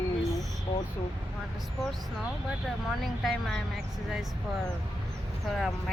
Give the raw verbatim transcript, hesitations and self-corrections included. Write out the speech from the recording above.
Sports? Sports no, but uh, morning time I am exercise for for.